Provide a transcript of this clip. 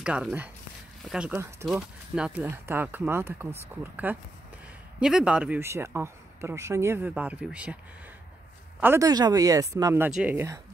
Zgarnę. Pokaż go tu na tle. Tak, ma taką skórkę. Nie wybarwił się. O, proszę, nie wybarwił się. Ale dojrzały jest, mam nadzieję.